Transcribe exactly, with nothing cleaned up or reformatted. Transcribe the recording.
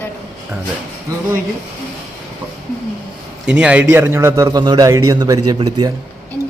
അതെ. ഇനി I D അറിഞ്ഞൂടാത്തവർക്ക് ഒന്നുകൂടെ I D ഒന്ന് പരിചയപ്പെടുത്തിയാൽ. എന്റെ.